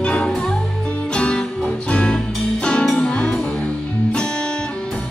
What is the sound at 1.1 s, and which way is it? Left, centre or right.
Music, centre.